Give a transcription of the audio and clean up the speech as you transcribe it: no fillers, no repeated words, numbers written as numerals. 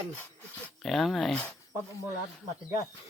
Kaya nga eh. Pag umulan, matigas.